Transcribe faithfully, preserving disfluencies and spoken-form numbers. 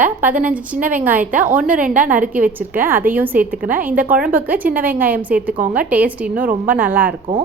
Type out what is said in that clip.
பதினஞ்சு சின்ன வெங்காயத்தை ஒன்று ரெண்டாக நறுக்கி வச்சுருக்கேன், அதையும் சேர்த்துக்கிறேன். இந்த குழம்புக்கு சின்ன வெங்காயம் சேர்த்துக்கோங்க, டேஸ்ட் இன்னும் ரொம்ப நல்லாயிருக்கும்.